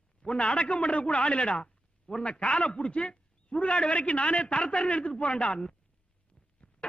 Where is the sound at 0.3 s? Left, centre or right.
Left.